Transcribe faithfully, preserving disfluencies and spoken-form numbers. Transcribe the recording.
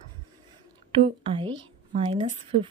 Two i minus fifty.